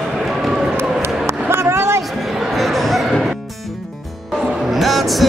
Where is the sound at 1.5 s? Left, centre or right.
Right.